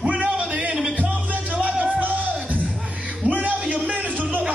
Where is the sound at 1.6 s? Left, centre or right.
Right.